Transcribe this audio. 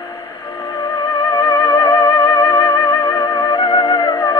(no speech)